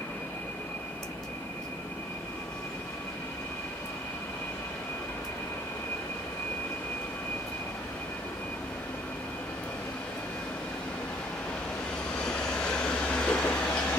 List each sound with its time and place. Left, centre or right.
12.3 s train: centre